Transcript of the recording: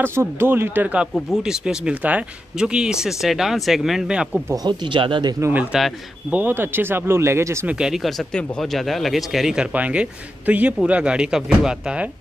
402 litre का आपको boot space मिलता है, जो कि इस सेडान सेगमेंट में आपको बहुत ही ज़्यादा देखने को मिलता है। बहुत अच्छे से आप लोग लगेज इसमें कैरी कर सकते हैं, बहुत ज़्यादा लगेज कैरी कर पाएंगे। तो ये पूरा गाड़ी का व्यू आता है।